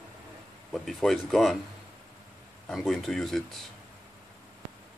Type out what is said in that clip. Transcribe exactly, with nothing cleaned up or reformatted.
But before it's gone, I'm going to use it.